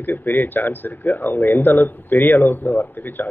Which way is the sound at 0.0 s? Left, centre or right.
Left.